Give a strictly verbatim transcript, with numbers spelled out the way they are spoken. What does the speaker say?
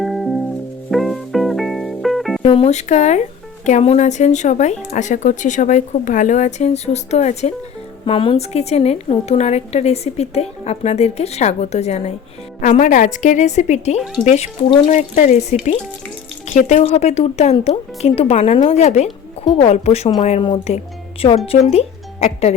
নমস্কার, কেমন আছেন সবাই? আশা করছি সবাই খুব ভালো আছেন, সুস্থ আছেন। মামুনস কিচেনের নতুন আরেকটা রেসিপিতে আপনাদেরকে স্বাগত জানাই। আমার আজকের রেসিপিটি বেশ পুরনো একটা রেসিপি, খেতেও হবে দুর্দান্ত, কিন্তু বানানো যাবে খুব অল্প সময়ের মধ্যে, চটজলদি একটা।